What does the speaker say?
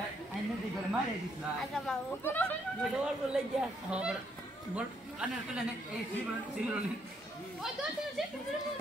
আইনে দি করে মারে দিছলা। বল আনে তুলে নে এই সিবল।